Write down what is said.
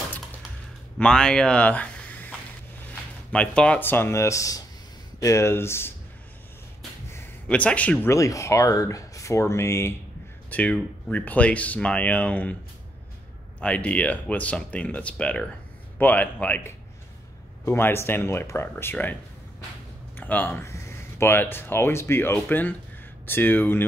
My thoughts on this is it's actually really hard for me to replace my own idea with something that's better. But like, who am I to stand in the way of progress, right? But always be open to new